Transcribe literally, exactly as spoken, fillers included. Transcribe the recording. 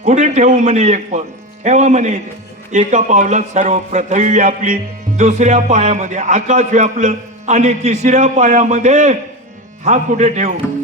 कुठे ठेवू म्हणे एक पाऊल ठेवा म्हणे इथे. एका पावलात सर्व पृथ्वी व्यापली, दुसऱ्या पायामध्ये आकाश व्यापलं आणि तिसऱ्या पायामध्ये हा कुठे ठेवू?